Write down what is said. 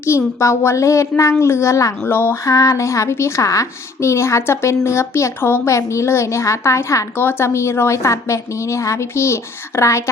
กิ่งปวเรศนั่งเรือหลังร5นะคะพี่ๆขานี่นะคะจะเป็นเนื้อเปียกทองแบบนี้เลยนะคะใต้ฐานก็จะมีรอยตัดแบบนี้นะคะพี่ๆราย